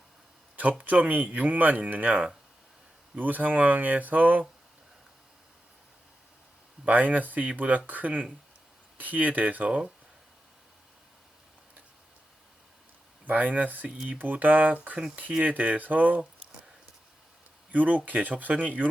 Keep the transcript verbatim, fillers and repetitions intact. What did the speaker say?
접점이 육만 있느냐, 요 상황에서 마이너스 이보다 큰 t에 대해서 마이너스 이보다 큰 t에 대해서 요렇게 접선이.